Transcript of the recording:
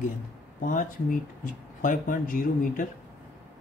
गेंद 5.0 मीटर।